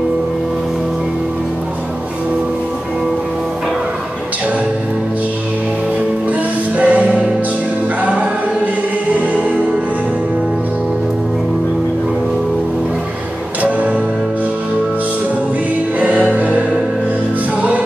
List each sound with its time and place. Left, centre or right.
6.8 s music: right
13.6 s music: right
16.0 s music: right